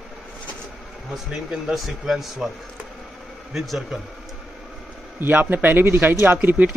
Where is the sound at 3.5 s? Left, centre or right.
Centre.